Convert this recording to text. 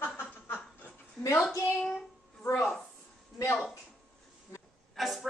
Milking roof. Milk.